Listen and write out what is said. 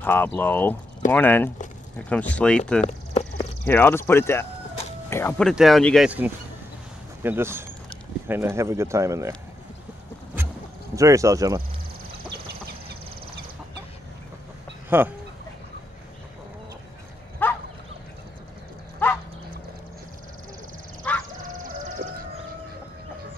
Pablo. Morning. Here comes Slate. Here, I'll just put it down. Here, I'll put it down. You guys can just kind of have a good time in there. Enjoy yourselves, gentlemen. Huh.